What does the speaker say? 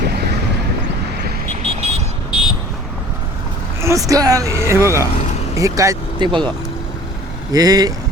नमस्कार. हे बघा, हे काय ते बघा, हे.